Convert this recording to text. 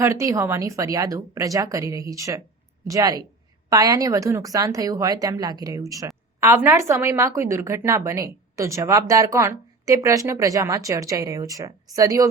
ખરતી હોવાની ફરિયાદો પ્રજા કરી રહી છે, જ્યારે પાયાને વધુ નુકસાન થયું હોય તેમ લાગી રહ્યું છે. આવનાર સમયમાં કોઈ દુર્ઘટના બને તો જવાબદાર કોણ, તે પ્રશ્ન પ્રજામાં ચર્ચાઈ રહ્યો છે. સદીઓ.